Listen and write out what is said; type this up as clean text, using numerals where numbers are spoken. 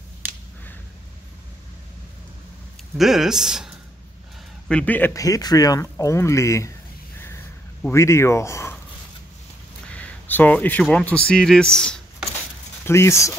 This will be a Patreon only video. So if you want to see this, please